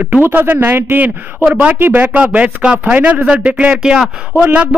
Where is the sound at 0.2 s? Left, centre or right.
Right.